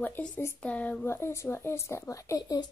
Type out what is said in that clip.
What is that? What is that? What is?